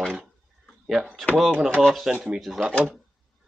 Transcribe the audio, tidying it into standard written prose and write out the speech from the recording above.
Yeah, 12.5 centimeters that one.